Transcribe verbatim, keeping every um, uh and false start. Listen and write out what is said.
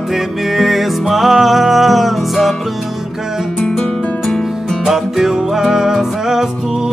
Até mesmo a asa branca bateu asas do.